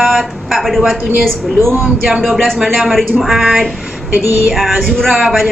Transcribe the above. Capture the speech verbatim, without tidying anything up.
tepat pada waktunya sebelum jam dua belas malam hari Jumaat. Jadi uh, Zura banyak.